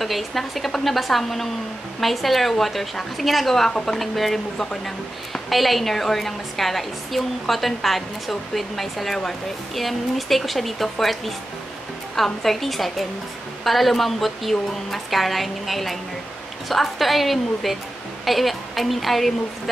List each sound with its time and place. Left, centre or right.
0.0 s a woman's voice: centre
12.4 s a woman's voice: centre